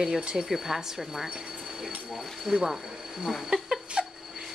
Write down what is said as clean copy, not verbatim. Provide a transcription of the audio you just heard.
Videotape your password, Mark. You won't? We won't.